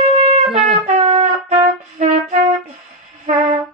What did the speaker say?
No.